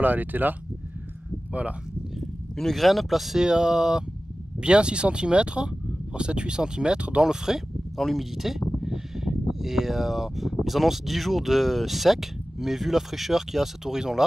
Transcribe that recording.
Voilà, elle était là. Voilà. Une graine placée à bien 6 cm, voire 7-8 cm dans le frais, dans l'humidité. Et ils annoncent 10 jours de sec, mais vu la fraîcheur qu'il y a à cet horizon-là,